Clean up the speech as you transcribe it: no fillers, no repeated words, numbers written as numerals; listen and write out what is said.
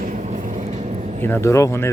І на дорогу не.